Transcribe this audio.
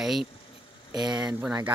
And when I got